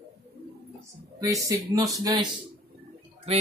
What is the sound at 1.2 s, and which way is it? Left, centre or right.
Speech, centre.